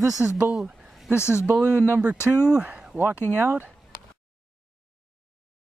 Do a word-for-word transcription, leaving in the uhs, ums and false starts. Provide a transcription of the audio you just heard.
This is bal- this is balloon number two walking out.